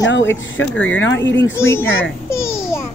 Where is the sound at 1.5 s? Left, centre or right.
Centre.